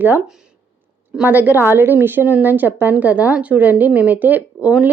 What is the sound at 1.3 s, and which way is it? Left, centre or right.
A woman's voice, right.